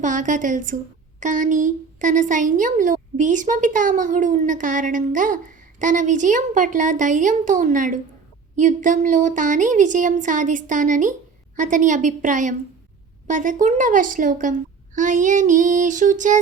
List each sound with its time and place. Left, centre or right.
0.0 s a woman's voice: right